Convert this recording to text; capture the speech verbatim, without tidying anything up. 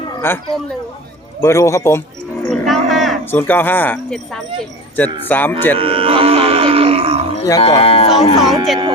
ฮะ โคมหนึ่ง เบอร์โทรครับผม ศูนย์เก้าห้า ศูนย์เก้าห้า เจ็ดสามเจ็ด เจ็ดสามเจ็ด สองสองเจ็ดหก ยังก่อน สองสองเจ็ดหก.